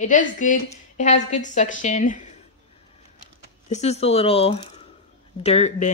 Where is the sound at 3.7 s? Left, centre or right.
Centre.